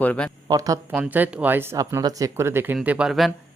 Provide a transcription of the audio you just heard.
করবেন, অর্থাৎ পঞ্চায়েত ওয়াইজ আপনারা চেক করে দেখে নিতে পারবেন।